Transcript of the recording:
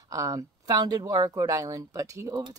Founded Warwick, Rhode Island, but he overthrew.